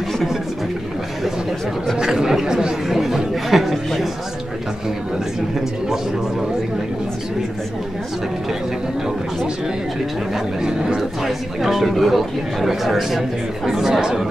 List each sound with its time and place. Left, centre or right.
2.0 s chatter: centre
10.6 s speech: centre
11.0 s a man's voice: centre